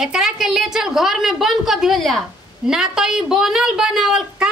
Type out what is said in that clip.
एकरा के ले चल घर में बंद कर दिहल जा, ना तो ई बनल बनावल।